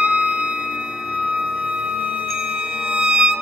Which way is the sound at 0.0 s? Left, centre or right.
Centre.